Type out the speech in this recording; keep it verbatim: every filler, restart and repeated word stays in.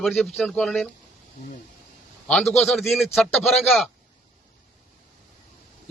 ఎవరు చెప్పించాను అనుకోవాలి నేను? అందుకోసం దీన్ని చట్టపరంగా.